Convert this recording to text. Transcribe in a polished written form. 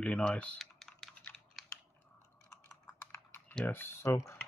Nice. Yes, so.